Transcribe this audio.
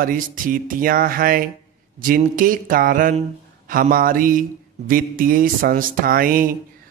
परिस्थितियां हैं जिनके कारण हमारी वित्तीय संस्थाएं।